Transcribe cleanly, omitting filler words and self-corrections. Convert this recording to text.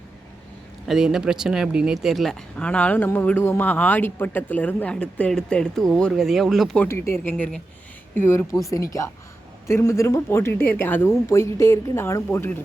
அது என்ன பிரச்சனை அப்படின்னே தெரில. ஆனாலும் நம்ம விடுவோமா? ஆடிப்பட்டத்துலேருந்து அடுத்து அடுத்து அடுத்து ஒவ்வொரு விதையாக உள்ளே போட்டுக்கிட்டே இருக்கேங்க. இது ஒரு பூசணிக்காய், திரும்ப திரும்ப போட்டுக்கிட்டே இருக்கேன். அதுவும் போய்கிட்டே இருக்குது, நானும் போட்டுக்கிட்டு இருக்கேன்.